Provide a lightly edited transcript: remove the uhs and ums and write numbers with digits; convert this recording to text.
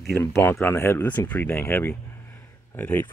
Get him bonked on the head. This thing's pretty dang heavy. I'd hate